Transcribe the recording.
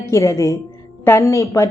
இருக்கிறது. தன்னை.